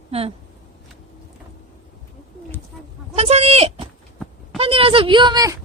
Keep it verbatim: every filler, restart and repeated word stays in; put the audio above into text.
응. 천천히! 산이라서 위험해.